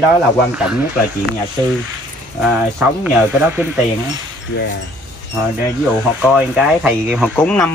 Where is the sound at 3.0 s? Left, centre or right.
Centre.